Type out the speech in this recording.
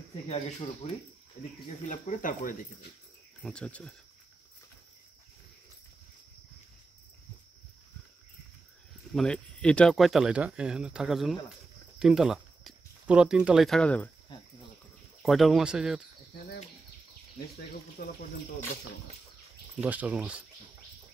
থেকে আগে শুরু করি, এদিক থেকে ফিল আপ করে তারপরে এদিকে যাই। আচ্ছা আচ্ছা, মানে এটা কয়তলা? এটা এখানে থাকার জন্য তিনতলা, পুরো তিনতলাই থাকা যাবে? হ্যাঁ, তিনতলা থাকা যাবে। কয়টা রুম আছে এই জায়গাতে? এখানে নিচ থেকে উপরতলা পর্যন্ত 10টা রুম আছে। 10টা রুম আছে।